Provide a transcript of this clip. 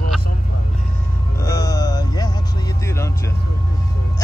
Yeah, actually you do, don't you?